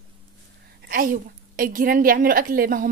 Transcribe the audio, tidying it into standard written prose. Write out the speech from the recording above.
أيوه الجيران بيعملوا اكل، ما هم.